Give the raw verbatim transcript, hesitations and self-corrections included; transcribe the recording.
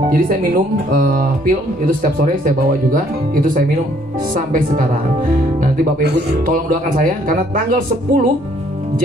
Jadi saya minum uh, pil itu setiap sore saya bawa juga, itu saya minum sampai sekarang. Nanti Bapak Ibu tolong doakan saya karena tanggal sepuluh.